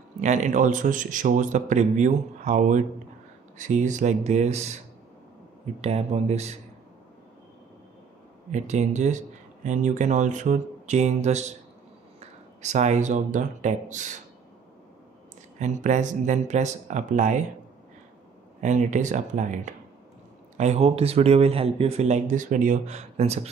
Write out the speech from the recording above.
And it also shows the preview, how it sees, like this. You tap on this, it changes. And you can also change the size of the text and then press apply, and it is applied. I hope this video will help you. If you like this video, then subscribe.